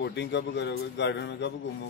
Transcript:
Boating कब करोगे, garden में कब घूमोगे?